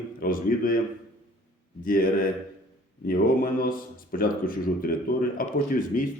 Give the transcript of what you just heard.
Розвідує дієреніоменос спочатку чужу територію, а потім зміцнює.